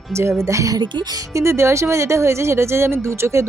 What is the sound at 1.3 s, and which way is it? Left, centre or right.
Speech, right.